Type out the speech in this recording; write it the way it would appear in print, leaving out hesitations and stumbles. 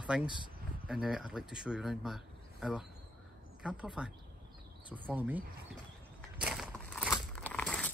Things, and I'd like to show you around our camper van. So follow me.